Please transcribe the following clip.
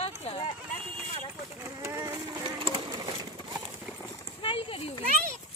Smile करियो।